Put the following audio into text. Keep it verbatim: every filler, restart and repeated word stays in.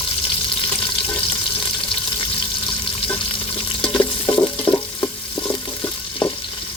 (no speech)